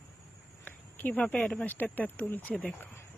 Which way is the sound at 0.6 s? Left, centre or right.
Centre.